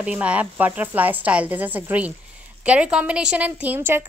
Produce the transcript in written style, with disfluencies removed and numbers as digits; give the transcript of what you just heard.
अभी मैं आया butterfly style, this is a green colour combination and theme check.